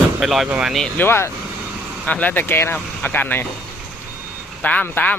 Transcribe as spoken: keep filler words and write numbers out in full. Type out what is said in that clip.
ไปลอยประมาณนี้ หรือว่า อ่ะแล้วแต่แกนะครับ อาการไหน ตามตาม